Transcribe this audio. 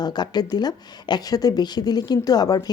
Cutlet দিলাম। একসাথে বেশি দিলে কিন্তু আবার।